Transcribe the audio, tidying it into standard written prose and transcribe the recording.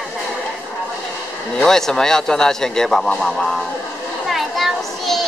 你为什么要赚大钱给爸爸妈妈？买东西。